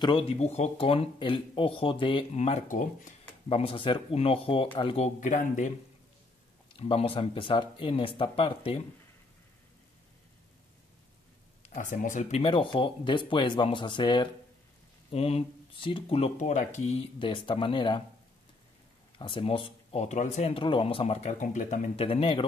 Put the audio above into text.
Dibujo con el ojo de Marco. Vamos a hacer un ojo algo grande. Vamos a empezar en esta parte. Hacemos el primer ojo, después vamos a hacer un círculo por aquí de esta manera. Hacemos otro al centro, lo vamos a marcar completamente de negro.